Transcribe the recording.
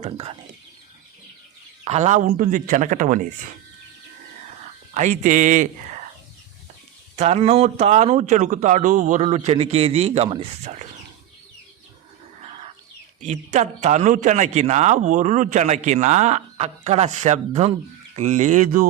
కానీ అలా ఉంటుంది చెనకటం అనేది. అయితే తను తాను చెణుకుతాడు, వరులు చెనికేది గమనిస్తాడు. ఇట్ట తను చెణకినా వరులు చెణకినా అక్కడ శబ్దం లేదు.